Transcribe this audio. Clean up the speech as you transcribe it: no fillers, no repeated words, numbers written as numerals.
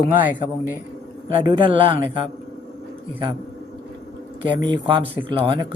ง่ายครับองค์นี้เราดูด้านล่างเลยครับ นี่ครับ จะมีความสึกหรอนะ